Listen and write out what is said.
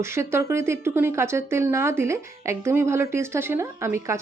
সর্ষের তরকারিতে একটুখানি কাঁচা তেল না দিলে একদমই ভালো টেস্ট আসে না। আমি কাঁচা